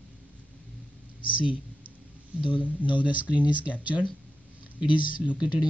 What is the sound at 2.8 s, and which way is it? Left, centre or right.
Speech, right.